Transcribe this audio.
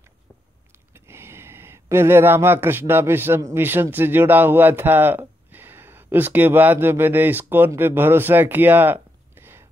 पहले रामाकृष्णा मिशन से जुड़ा हुआ था, उसके बाद में मैंने इस्कॉन पे भरोसा किया।